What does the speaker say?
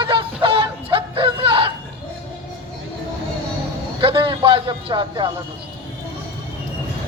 राजस्थान, छत्तीसगड कधीही भाजपच्या हाती आला नसतं.